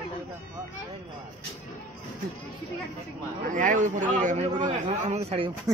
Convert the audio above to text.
ଆମକୁ ଛାଡ଼ିବ।